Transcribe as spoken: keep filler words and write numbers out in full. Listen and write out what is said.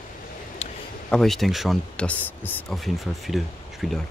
Aber ich denke schon, dass es auf jeden Fall viele Spieler